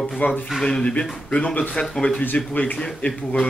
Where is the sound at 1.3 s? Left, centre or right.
Left.